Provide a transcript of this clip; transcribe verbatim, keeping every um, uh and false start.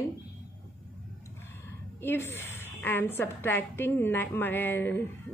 If I am subtracting nine,